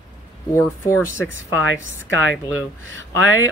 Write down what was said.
Or 465 Sky Blue. I